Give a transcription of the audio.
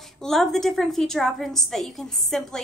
Love the different feature options that you can simply